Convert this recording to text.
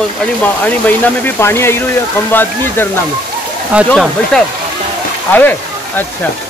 अणी महीना में भी पानी आई रहो है, कम बात नहीं झरना में। अच्छा। क्यों भाई साहब? आवे? अच्छा।